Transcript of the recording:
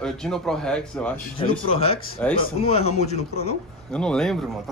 É Dino Pro Rex, eu acho. Dino Pro Rex? É isso? Não é Ramon Dino Pro, não? Eu não lembro, mano.